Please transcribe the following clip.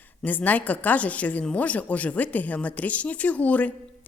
Незнайка каже, що він може оживити геометричні фігури.